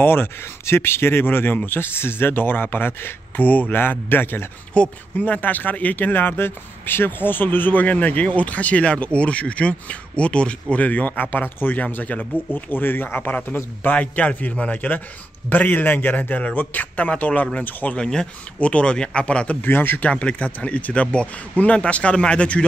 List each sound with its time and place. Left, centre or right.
0.0 s speech: left
3.9 s speech: left
4.7 s speech: left
5.2 s speech: left
11.9 s speech: left
12.5 s speech: left
13.9 s speech: left
17.9 s speech: centre
18.6 s speech: left
19.6 s speech: left
20.0 s speech: left